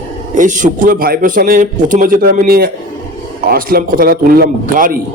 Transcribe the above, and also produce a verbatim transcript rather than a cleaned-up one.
এই শুক্র ভাইব্রেশনে প্রথমে যেটা আমি নিয়ে আসলাম, কথাটা তুললাম, গাড়ি।